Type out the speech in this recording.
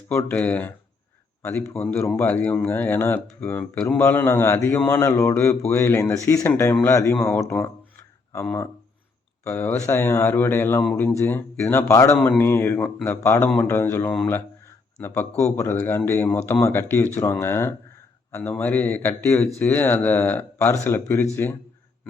Export மதிப்பு வந்து ரொம்ப அதிகங்க. ஏன்னா பெரும்பாலும் நாங்கள் அதிகமான லோடு புகையிலை இந்த சீசன் டைமில் அதிகமாக ஓட்டுவோம். ஆமாம், இப்போ விவசாயம் அறுவடையெல்லாம் முடிஞ்சு இதுனா பாடம் பண்ணி இருக்கும். இந்த பாடம் பண்ணுறதுன்னு சொல்லுவோம்ல, அந்த பக்குவப்படுறதுக்காண்டி மொத்தமாக கட்டி வச்சுருவாங்க. அந்த மாதிரி கட்டி வச்சு அந்த பார்சலை பிரித்து.